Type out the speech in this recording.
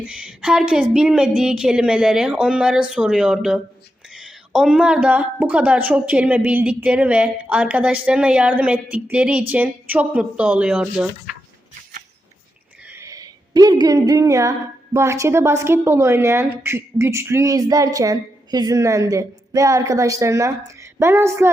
Herkes bilmediği kelimeleri onlara soruyordu. Onlar da bu kadar çok kelime bildikleri ve arkadaşlarına yardım ettikleri için çok mutlu oluyordu. Bir gün Dünya bahçede basketbol oynayan Güçlü'yü izlerken hüzünlendi ve arkadaşlarına "Ben asla